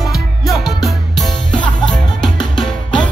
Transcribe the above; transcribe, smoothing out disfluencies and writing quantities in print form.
Yo.